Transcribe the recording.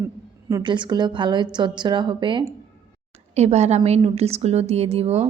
নুডলসগুলো ভালোই চচ্চড়া হবে। এবার আমি নুডলসগুলো দিয়ে দিব।